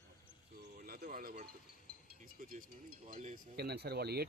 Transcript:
So లేకపోతే వాళ్ళ పడుతుంది. తీసుకొచ్చేసిన ఇంక వాళ్ళే వేసారు. కింద సార్ వాళ్ళు ఏ.